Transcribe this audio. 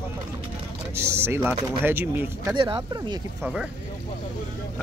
Sei lá, tem um Redmi aqui. Cadeira, abre pra mim aqui, por favor.